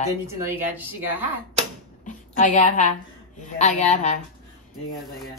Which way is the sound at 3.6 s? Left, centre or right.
Left.